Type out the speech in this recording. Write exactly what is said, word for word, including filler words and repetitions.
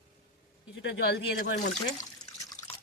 কিছুটা জল দিয়ে দেবো এর মধ্যে।